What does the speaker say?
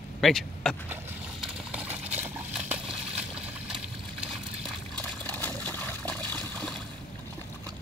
Ranger, up.